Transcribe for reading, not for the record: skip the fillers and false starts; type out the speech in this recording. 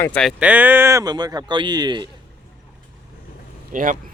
ตั้งใจเต็มไปหมดครับเก้าอี้ นี่ครับ